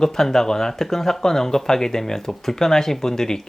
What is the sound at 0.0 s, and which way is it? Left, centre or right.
Speech, centre.